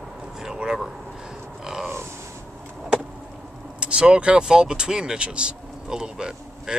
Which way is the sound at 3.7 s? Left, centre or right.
Right.